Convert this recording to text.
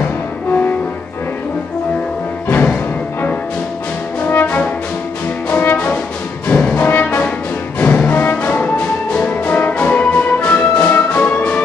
(no speech)